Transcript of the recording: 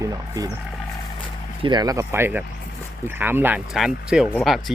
พี่น้องปีนี้ ที่แรกแล้วก็ไปกัน ถามหลานสารเซลก็ว่า